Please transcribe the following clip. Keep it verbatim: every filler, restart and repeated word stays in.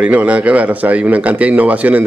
Y no, nada que ver, o sea, hay una cantidad de innovación en